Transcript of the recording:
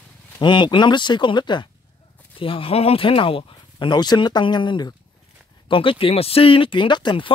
Một 5 lít xi có 1 lít à, thì không thể nào nội sinh nó tăng nhanh lên được. Còn cái chuyện mà xi nó chuyển đất thành phân.